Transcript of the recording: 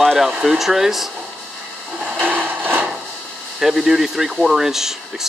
Slide out food trays. Heavy duty 3/4 inch.